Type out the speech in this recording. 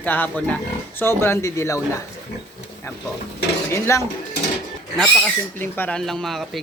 Kahapon na sobrang didilaw na. Yan po. So, yun lang. Napakasimpleng paraan lang, mga kapig.